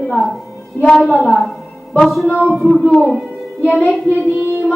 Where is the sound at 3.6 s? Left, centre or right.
Centre.